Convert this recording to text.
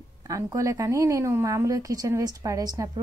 అనుకోలే, కానీ నేను మామూలుగా కిచెన్ వేస్ట్ పడేసినప్పుడు.